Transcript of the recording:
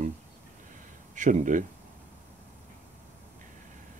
Shouldn't do.